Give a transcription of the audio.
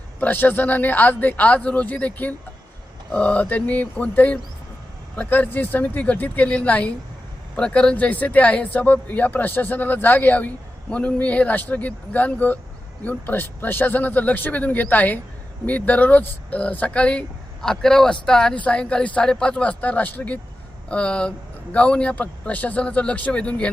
प्रशासनाने आज रोजी देखील त्यांनी कोणत्याही प्रकारची समिती गठीत केलेली नाही. प्रकरण जैसे ते आहे. सबब या प्रशासनाला जाग यावी म्हणून मी हे राष्ट्रगीत गान घेऊन प्रशासनाचं लक्ष वेधून घेत आहे. मी दररोज सकाळी 11 वाजता आणि सायंकाळी 5:30 वाजता राष्ट्रगीत गाऊन या प्रशासनाचं लक्ष वेधून घेणार.